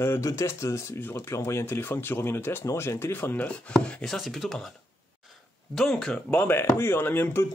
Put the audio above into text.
De test. J'aurais pu envoyer un téléphone qui revient de test. Non, j'ai un téléphone neuf et ça c'est plutôt pas mal. Donc, bon ben oui, on a mis un peu de